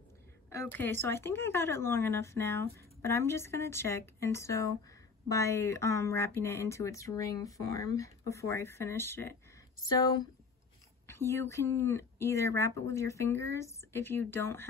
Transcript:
Okay, so I think I got it long enough now, but I'm just gonna check. And so by wrapping it into its ring form before I finish it. So you can either wrap it with your fingers if you don't